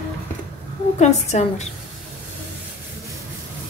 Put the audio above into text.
وكنستمر.